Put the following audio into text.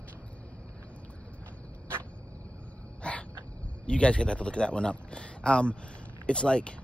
You guys gonna have to look that one up. It's like